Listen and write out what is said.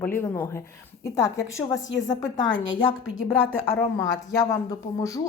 Боліли ноги. І так, якщо у вас є запитання, як підібрати аромат, я вам допоможу.